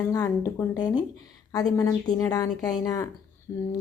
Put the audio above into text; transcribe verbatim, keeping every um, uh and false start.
అంటుకుంటేనే అది మనం తినడానికైనా.